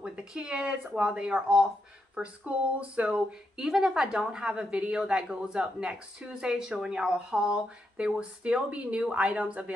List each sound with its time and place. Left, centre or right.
0.0 s speech: centre
2.8 s speech: centre